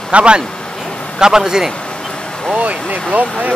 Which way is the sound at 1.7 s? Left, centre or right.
Left.